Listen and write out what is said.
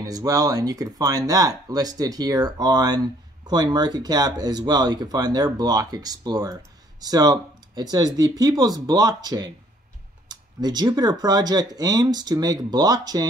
As well, and you can find that listed here on CoinMarketCap as well. You can find their block explorer. So it says the People's Blockchain. The Jupiter project aims to make blockchain.